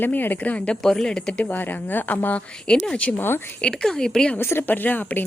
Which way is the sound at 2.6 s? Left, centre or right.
Centre.